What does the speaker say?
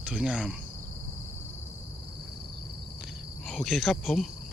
สวยงาม โอเคครับผม